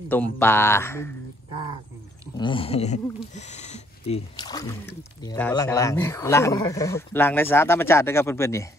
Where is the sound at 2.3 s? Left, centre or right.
Centre.